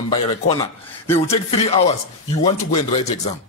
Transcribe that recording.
By the corner. They will take 3 hours. You want to go and write exam.